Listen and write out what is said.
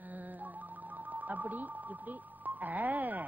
அப்படி இப்படி.